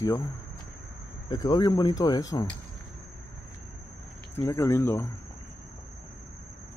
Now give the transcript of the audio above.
Le quedó bien bonito eso. Mira qué lindo.